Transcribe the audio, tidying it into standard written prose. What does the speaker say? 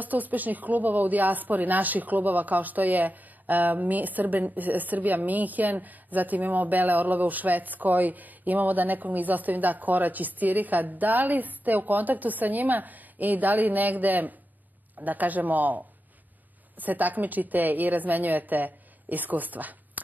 Dosta uspešnih klubova u dijaspori, naših klubova kao što je Srbija Minhen, zatim imamo Bele Orlove u Švedskoj, imamo, da nekog ne izostavim, da Korać iz Ciriha. Da li ste u kontaktu sa njima i da li negde, da kažemo, se takmičite i razmenjujete iskustva?